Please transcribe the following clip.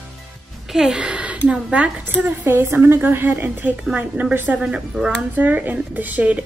Okay, now back to the face. I'm gonna go ahead and take my number 7 bronzer in the shade